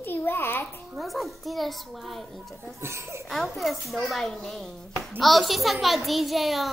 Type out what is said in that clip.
Wack. That's not DJ Swag either. I don't think that's nobody's name. Oh, she's talking about DJ.